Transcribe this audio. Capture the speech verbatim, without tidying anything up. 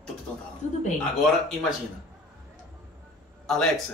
Tudo bem. Agora imagina. Alexa.